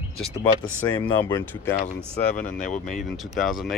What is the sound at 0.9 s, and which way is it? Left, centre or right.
Speech, centre.